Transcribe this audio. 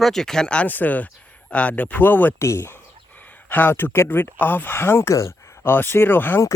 Project can answer the poverty, how to get rid of hunger or zero hunger.